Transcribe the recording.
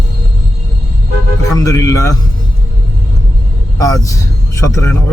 আলহামদুলিল্লাহ, আজ 17 নভেম্বর।